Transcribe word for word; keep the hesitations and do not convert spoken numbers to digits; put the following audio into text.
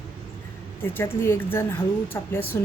त्याच्यातली एक जण हळूच आपल्या सुने.